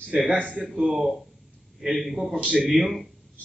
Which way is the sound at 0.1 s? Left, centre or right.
Right.